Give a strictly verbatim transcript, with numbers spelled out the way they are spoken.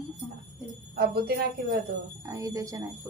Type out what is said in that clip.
ಆ ಬುದ್ಧಿನ ಹಾಕಿಲ್ವ ಅದು? ಇದೆ ಚೆನ್ನಾಗಿ.